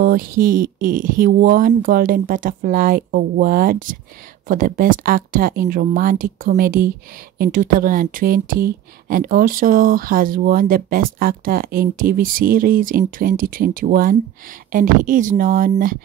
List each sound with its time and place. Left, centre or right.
0.0 s speech: right